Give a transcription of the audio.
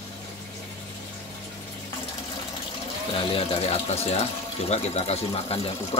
Kita lihat dari atas ya. Coba kita kasih makan yang ukuran.